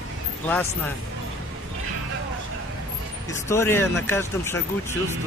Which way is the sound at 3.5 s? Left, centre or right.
Centre.